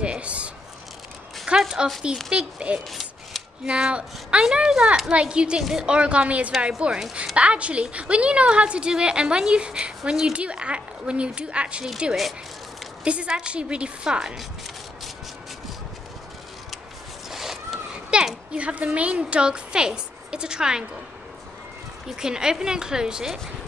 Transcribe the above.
This. Cut off these big bits. Now, I know that you think that origami is very boring, but actually, when you know how to do it and when you do actually do it, this is actually really fun. Then you have the main dog face. It's a triangle. You can open and close it.